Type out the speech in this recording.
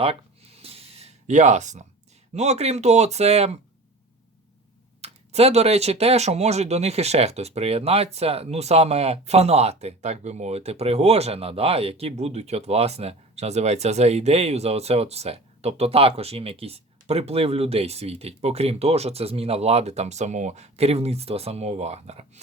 Так? Ясно. Ну, окрім того, це, до речі, те, що можуть до них іще хтось приєднатися, ну саме фанати, так би мовити, Пригожина, да, які будуть, от, власне, що називається, за ідею, за оце от все. Тобто також їм якийсь приплив людей світить, окрім того, що це зміна влади, там, самого керівництва самого Вагнера.